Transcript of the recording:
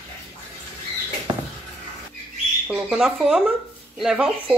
Colocou na forma, leva ao forno.